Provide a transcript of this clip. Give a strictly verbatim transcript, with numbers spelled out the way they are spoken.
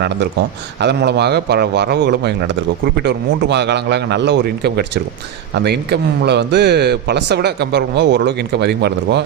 நடந்திருக்கும். அதன் மூலமாக பல வரவுகளும் அவங்க நடந்திருக்கும். குறிப்பிட்ட ஒரு மூன்று மாத காலங்களாக நல்ல ஒரு இன்கம் கிடச்சிருக்கும். அந்த இன்கமில் வந்து பழசை விட கம்பேர் பண்ணும்போது ஓரளவுக்கு இன்கம் அதிகமாக இருந்திருக்கும்.